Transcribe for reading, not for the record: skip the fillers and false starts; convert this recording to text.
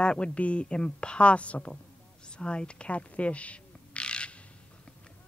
That would be impossible, sighed Catfish.